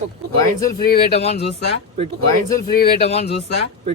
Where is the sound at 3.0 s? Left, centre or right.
Left.